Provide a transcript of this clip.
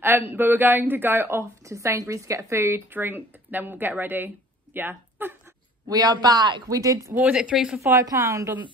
But we're going to go off to Sainsbury's to get food, drink, then we'll get ready. Yeah. We are back. We did, what was it, 3 for £5 on